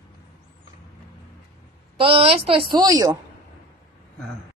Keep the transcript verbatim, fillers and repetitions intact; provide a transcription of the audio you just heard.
Todo esto es suyo. Ah.